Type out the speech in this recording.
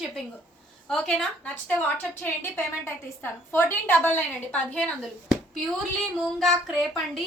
Shipping. ఓకేనా? నచ్చితే WhatsApp చేయండి, పేమెంట్ అయితే ఇస్తాను. 1499 అండి, 1500. ప్యూర్లీ మూంగా క్రేప్ అండి.